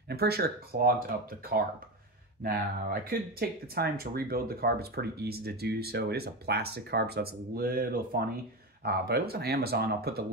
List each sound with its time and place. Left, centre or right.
0.1 s speech: right